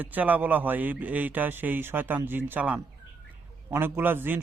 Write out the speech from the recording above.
চেলা বলা হয়, এইটা সেই শয়তান জিন চালান। অনেকগুলা জিন।